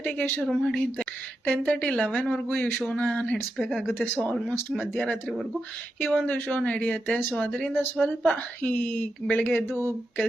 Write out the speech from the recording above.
30ಗೆ ಶುರು ಮಾಡಿ 10:30, 11ವರೆಗೂ ಈ ಶೋನ ನಡೆಸಬೇಕಾಗುತ್ತೆ. ಸೊ ಆಲ್ಮೋಸ್ಟ್ ಮಧ್ಯರಾತ್ರಿವರೆಗೂ ಈ ಒಂದು ಶೋ ನಡೆಯುತ್ತೆ. ಸೊ ಅದರಿಂದ ಸ್ವಲ್ಪ ಈ ಬೆಳಗ್ಗೆ ಎದ್ದು.